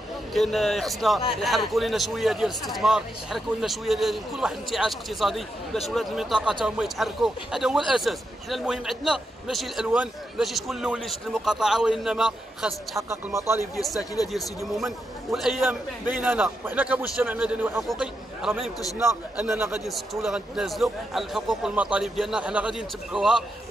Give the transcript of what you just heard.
كاين خصنا يحركوا لنا شوية ديال الاستثمار، يحركوا لنا شوية ديال كل واحد انتعاش اقتصادي باش ولاد المنطقة تا هما يتحركوا. هذا هو الأساس. حنا المهم عندنا ماشي الألوان، ماشي شكون الأول اللي شد المقاطعة، وإنما خاص تحقق المطالب ديال الساكنة ديال سيدي مومن. والأيام بيننا، وحنا كمجتمع مدني وحقوقي راه ما يمكنش لنا اننا غادي نسكتوا ولا غنتنازلوا على الحقوق والمطالب ديالنا، حنا غادي نتبعوها.